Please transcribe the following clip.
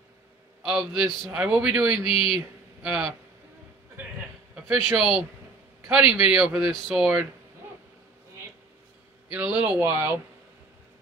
Of this, I will be doing the official cutting video for this sword in a little while.